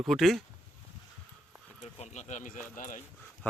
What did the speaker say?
খুঁটি। আমি দাঁড়াই।